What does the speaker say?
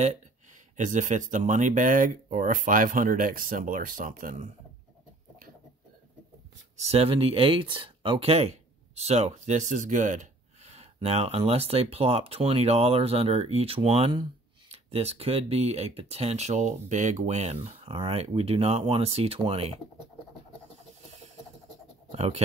Is if it's the money bag or a 500X symbol or something. 78. Okay, so this is good. Now, unless they plop $20 under each one, this could be a potential big win. All right, we do not want to see 20. Okay.